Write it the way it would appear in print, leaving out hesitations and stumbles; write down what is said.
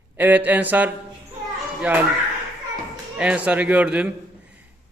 Evet Ensar gel. Ensar'ı gördüm.